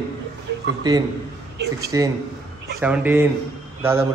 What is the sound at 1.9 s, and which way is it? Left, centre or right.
A man's voice, centre.